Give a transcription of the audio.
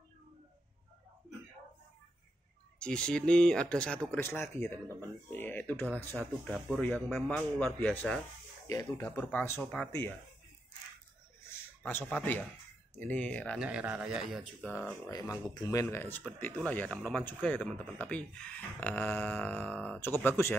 Di sini ada satu keris lagi ya teman-teman, yaitu adalah satu dapur yang memang luar biasa, yaitu dapur Pasopati ya. Pasopati ya. Ini eranya era kayak ya juga kayak Mangkubumen kayak seperti itulah ya teman-teman juga ya teman-teman. Tapi cukup bagus ya.